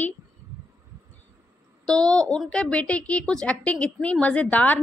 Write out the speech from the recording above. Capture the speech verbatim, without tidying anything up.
तो उनके बेटे की कुछ एक्टिंग इतनी मज़ेदार।